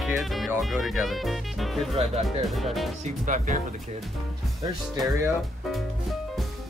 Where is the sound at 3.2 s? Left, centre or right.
Right.